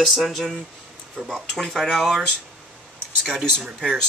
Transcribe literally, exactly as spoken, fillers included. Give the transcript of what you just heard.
This engine for about twenty-five dollars. Just gotta do some repairs.